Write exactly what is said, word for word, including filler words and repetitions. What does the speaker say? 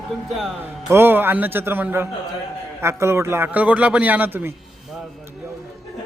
तुमच्या हो, अन्नछत्र मंडळ अक्कलकोटला. अक्कलकोटला पण या ना तुम्ही. बर बर, येऊ.